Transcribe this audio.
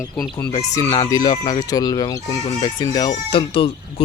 কোন কোন ভ্যাকসিন না দিলেও আপনাকে চলবে এবং কোন কোন ভ্যাকসিন দেওয়া অত্যন্ত।